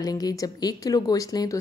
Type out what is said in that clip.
लेंगे। जब 1 किलो गोश्त लें तो।